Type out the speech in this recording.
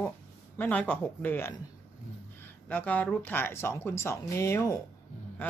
ไม่น้อยกว่า 6 เดือน แล้วก็รูปถ่าย2คูณ2นิ้ว